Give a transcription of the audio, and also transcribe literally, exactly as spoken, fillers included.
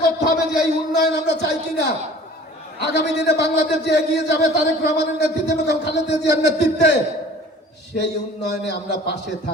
করতে হবে যে এই উন্নয়ন আমরা চাই কিনা। আগামী দিনে বাংলাদেশ যে এগিয়ে যাবে তারেক রহমানের নেতৃত্বে, বেগম খালেদা জিয়ার নেতৃত্বে, সেই উন্নয়নে আমরা পাশে থাকব।